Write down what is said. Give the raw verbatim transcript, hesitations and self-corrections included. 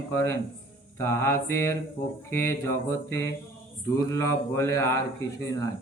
করেন, তাহাদের পক্ষে জগতে দুর্লভ বলে আর কিছুই নাই।